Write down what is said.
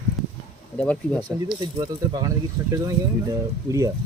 এটা আবার কি ভাষা? সেই জোড়াতালতের বাগানে দিকে ছেড়ে দেবো নাকি? এটা উড়িয়া।